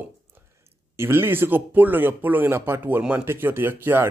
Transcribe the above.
If least you go pull on, you pull on in a pothole, man take you to your car.